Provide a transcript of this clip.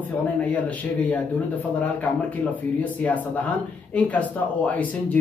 Fiicnayn ayaa la sheegayaa dowladda federaalka markii la fiiriyo siyaasad ahaan, inkasta oo aysan jirin.